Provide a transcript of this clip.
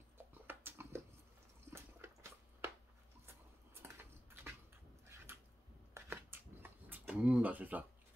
맛있어.